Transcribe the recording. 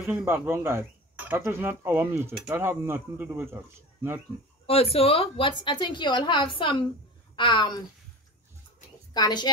In the background, guys. That is not our music. That have nothing to do with us. Nothing. Also, what I think you all have some garnish.